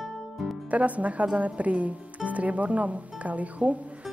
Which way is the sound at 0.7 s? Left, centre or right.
Right.